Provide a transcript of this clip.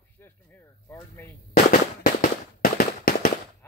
System here, pardon me.